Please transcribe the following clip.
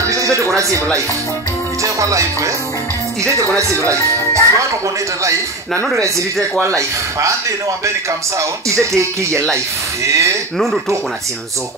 Ithe tũkũna syĩndũ live. Itekwa live, eh? Ithe tũkũna syĩndũ live. Sio tũkũnĩte live. Na nũndũ ve syĩndũ itekwa live. Vaa nthĩnĩ wa Benicam Sound. Ithe twĩkĩie live. Ĩĩ. Nũndũ tũkũna syĩndũ nzũku.